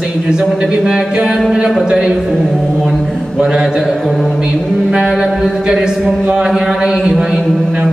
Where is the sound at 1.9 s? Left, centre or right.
Centre.